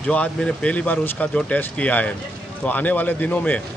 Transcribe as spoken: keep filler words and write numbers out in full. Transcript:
जो आज मैंने पहली बार उसका जो टेस्ट किया है, तो आने वाले दिनों में।